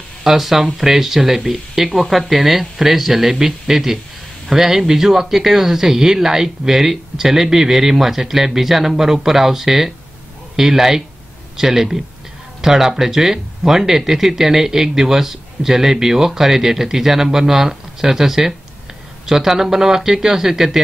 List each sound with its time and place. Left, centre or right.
0.2 s speech: centre